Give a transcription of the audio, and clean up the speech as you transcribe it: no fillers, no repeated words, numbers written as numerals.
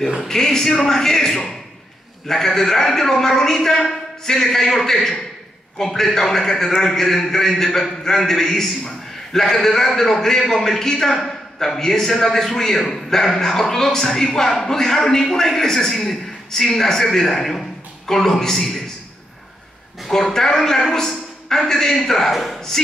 Pero ¿qué hicieron más que eso? La catedral de los maronitas se le cayó el techo. Completa, una catedral grande, grande, bellísima. La catedral de los griegos melquitas también se la destruyeron. La ortodoxa igual, no dejaron ninguna iglesia sin hacerle daño con los misiles. Cortaron la luz antes de entrar.